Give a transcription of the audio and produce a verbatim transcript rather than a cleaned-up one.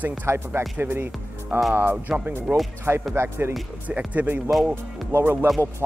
Type of activity, uh, jumping rope type of activity, activity, low, lower level.